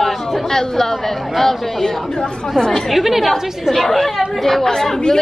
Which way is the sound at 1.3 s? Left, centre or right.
Centre.